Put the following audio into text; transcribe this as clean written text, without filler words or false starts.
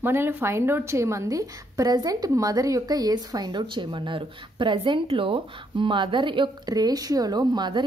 మనల్ని find out చేయమంది present mother యొక్క age find out చేయమన్నారు. ప్రజెంట్లో మదర్ యొక్క రేషియోలో మదర్